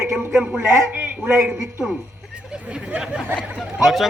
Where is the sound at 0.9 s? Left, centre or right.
Right.